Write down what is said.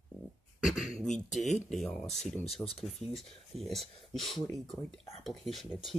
We did? They all see themselves confused. Yes, you showed a great application of